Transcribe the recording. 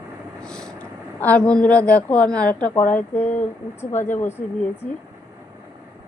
আর বন্ধুরা দেখো, আমি আরেকটা কড়াইতে উচ্ছে ভাজা বসিয়ে দিয়েছি।